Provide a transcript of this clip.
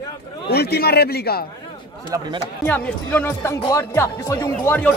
Última réplica. Es la primera. Mi estilo no está en guardia, yo soy un warrior.